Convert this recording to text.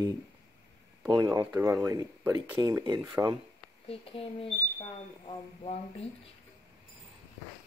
Pulling off the runway, but he came in from? He came in from Long Beach.